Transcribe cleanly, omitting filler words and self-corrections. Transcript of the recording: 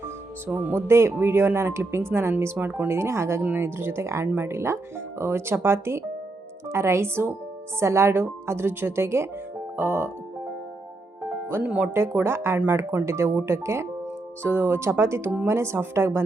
So ಮುದ್ದೆ ವೀಡಿಯೋನ, ಕ್ಲಿಪ್ಪಿಂಗ್ಸ್ನ ನಾನು ಮಿಸ್ ಮಾಡ್ಕೊಂಡಿದ್ದೀನಿ, ಹಾಗಾಗಿ ನಾನು ಇದ್ರ ಜೊತೆಗೆ ಆ್ಯಡ್ ಮಾಡಿಲ್ಲ. ಚಪಾತಿ, ರೈಸು, ಸಲಾಡು, ಅದ್ರ ಜೊತೆಗೆ ಒಂದು ಮೊಟ್ಟೆ ಕೂಡ ಆ್ಯಡ್ ಮಾಡ್ಕೊಂಡಿದ್ದೆ ಊಟಕ್ಕೆ. ಸೊ ಚಪಾತಿ ತುಂಬಾ ಸಾಫ್ಟಾಗಿ ಬಂದಿತ್ತು.